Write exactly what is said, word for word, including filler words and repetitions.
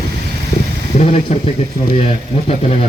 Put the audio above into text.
விடுதலை சிறுத்தை கட்சியினுடைய மூத்த தலைவர்.